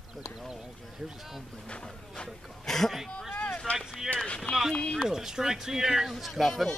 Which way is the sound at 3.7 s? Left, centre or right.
Left.